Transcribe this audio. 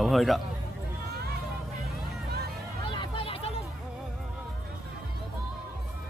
Hơi rộng.